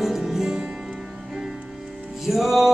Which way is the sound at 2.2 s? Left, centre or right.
Centre.